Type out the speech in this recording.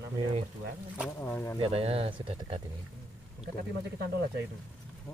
Namanya perjuangan. Kelihatannya sudah dekat ini. Tapi masih kecantol aja itu.